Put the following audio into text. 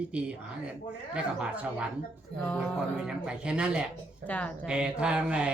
พิธีหาเงินและกับบาทสวรรค์อวยพรอวยหยังไปแค่นั้นแหละ จ้าจ้า แต่ทาง